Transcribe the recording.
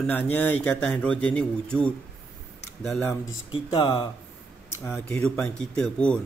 Sebenarnya ikatan hidrogen ni wujud dalam di sekitar kehidupan kita pun.